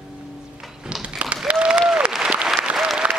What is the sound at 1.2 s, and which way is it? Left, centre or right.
Applause, right.